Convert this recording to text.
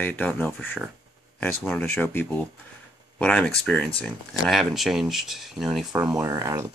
I don't know for sure. I just wanted to show people what I'm experiencing, and I haven't changed, any firmware out of the